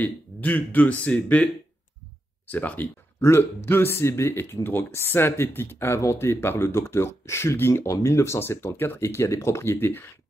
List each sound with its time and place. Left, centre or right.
0.0 s speech: left
3.2 s speech: left